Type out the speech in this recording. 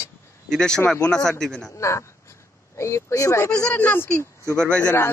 ঈদের সময় বোনাস আর দিবে না। না। সুপারভাইজারের নাম কি? সুপারভাইজার।